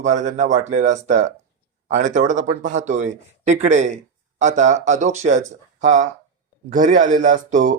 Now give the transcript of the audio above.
महाराजांना वाटलेलं असतं. आणि तेवढ्यात आपण पाहतोय इकडे आता अधोक्षज हा घरी आलेला असतो.